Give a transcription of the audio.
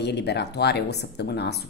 Eliberatoare, o săptămână a